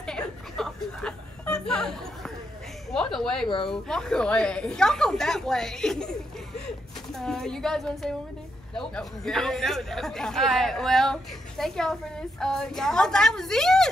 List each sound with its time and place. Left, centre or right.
0.0 s chuckle: centre
2.9 s a sound: centre
3.4 s speech: centre
3.7 s speech: centre
7.2 s speech: centre